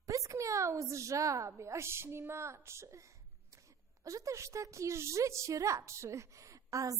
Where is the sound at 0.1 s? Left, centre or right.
Right.